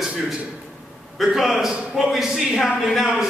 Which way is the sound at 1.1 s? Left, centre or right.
Centre.